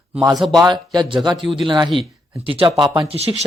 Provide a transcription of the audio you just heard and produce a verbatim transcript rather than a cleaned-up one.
माझं बाळ या जगात येऊ दिलं नाही आणि तिच्या पापांची शिक्षा.